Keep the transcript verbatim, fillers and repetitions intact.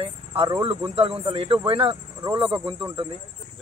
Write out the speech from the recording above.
ఆ రోడ్లు గుంతలు గుంతలు, ఎటు పోయినా రోడ్లు ఒక గుంత ఉంటుంది.